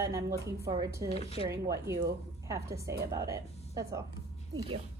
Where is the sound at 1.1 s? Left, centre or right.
Centre.